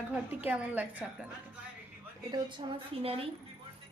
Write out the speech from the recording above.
ঘরটি কেমন লাগছে আপনাদের? এটা হচ্ছে আমার সিনারি।